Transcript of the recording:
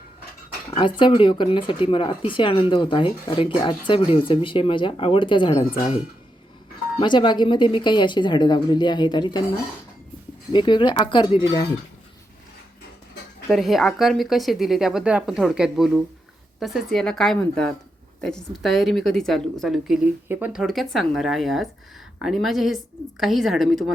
आजचा व्हिडिओ करण्यासाठी मला अतिशय आनंद होत आहे, कारण की आजचा व्हिडिओचा विषय माझ्या आवडत्या झाडांचा आहे. माझ्या बागेमध्ये मी काही अशी झाडं लावलेली आहेत आणि त्यांना वेगवेगळे आकार दिलेले आहेत. तर हे आकार मी कसे दिले त्याबद्दल आपण थोडक्यात बोलू. तसंच याला काय म्हणतात, त्याची तयारी मी कधी चालू चालू केली हे पण थोडक्यात सांगणार आहे आज. आणि माझे हे काही झाडं मी तुम्हाला.